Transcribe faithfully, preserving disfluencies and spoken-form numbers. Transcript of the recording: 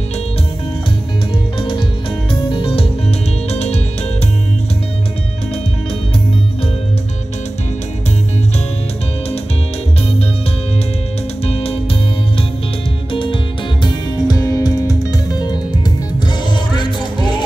Glory to God.